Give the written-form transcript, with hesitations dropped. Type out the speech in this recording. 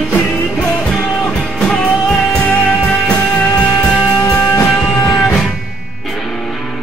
人の声。